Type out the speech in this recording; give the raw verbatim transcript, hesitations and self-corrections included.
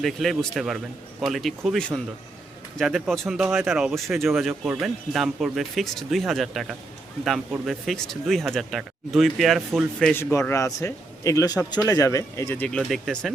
দেখলেই বুঝতে পারবেন, কোয়ালিটি খুবই সুন্দর। যাদের পছন্দ হয় তারা অবশ্যই যোগাযোগ করবেন। দাম পড়বে ফিক্সড দুই হাজার টাকা। দাম পড়বে ফিক্সড দুই হাজার টাকা। দুই pair full fresh গররা আছে, এগুলো সব চলে যাবে। এই যে যেগুলো দেখতেছেন।